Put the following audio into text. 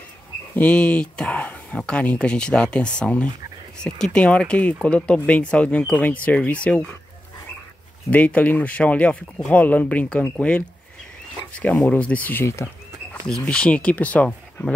Eita, é o carinho que a gente dá atenção, né? Isso aqui tem hora que quando eu tô bem de saúde mesmo, que eu venho de serviço, eu deito ali no chão ali, ó, fico rolando, brincando com ele. Isso que é amoroso desse jeito, ó. Esses bichinhos aqui, pessoal,